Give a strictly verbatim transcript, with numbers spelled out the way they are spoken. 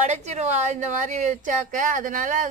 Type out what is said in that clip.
உடைச்சிருவா இந்த மாதிரி வச்சாக்க. அதனால.